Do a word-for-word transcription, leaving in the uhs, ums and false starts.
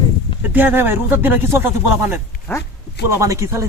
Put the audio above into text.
দেখা যায় ভাই, রোজার দিনে কি চলতেছে পোলা পানের? হ্যাঁ, পোলা পানে কি চলে?